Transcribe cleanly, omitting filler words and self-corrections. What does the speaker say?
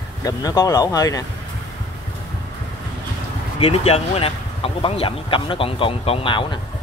Đùm nó có lỗ hơi nè, ghi nó trơn quá nè, không có bắn dặm, căm nó còn màu nè.